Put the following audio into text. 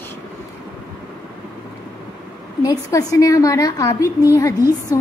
Next question है हमारा, आबिद ने हदीस।